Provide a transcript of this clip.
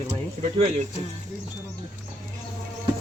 बैठी हुई।